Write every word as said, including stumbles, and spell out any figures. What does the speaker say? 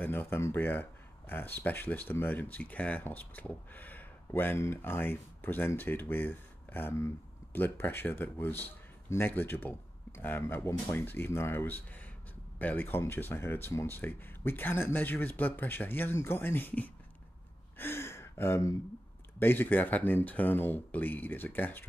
Northumbria uh, Specialist Emergency Care Hospital when I presented with um, blood pressure that was negligible. Um, at one point, even though I was barely conscious, I heard someone say, "We cannot measure his blood pressure, he hasn't got any." um, basically, I've had an internal bleed. It's a gastro.